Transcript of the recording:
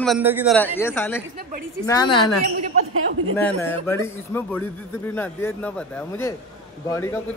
बंदों की तरह ये साले। इसमें बड़ी सी ना ना ना, मुझे पता है, मुझे। ना ना, बड़ी, इसमें बड़ी सी स्क्रीन आती है, इतना पता है मुझे। गाड़ी का कुछ।